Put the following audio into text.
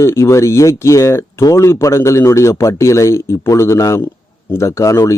இவர் இயக்கிய தோல்வி படங்களினுடைய பட்டியலை இப்பொழுது நாம் இந்த காணொளி.